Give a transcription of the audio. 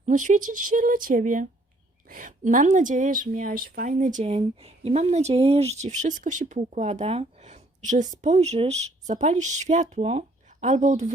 Ono świeci dzisiaj dla ciebie. Mam nadzieję, że miałaś fajny dzień i mam nadzieję, że ci wszystko się poukłada, że spojrzysz, zapalisz światło albo.